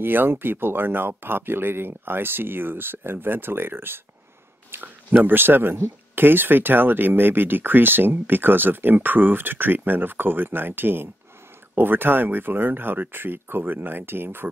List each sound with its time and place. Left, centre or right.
0.0 s speech: right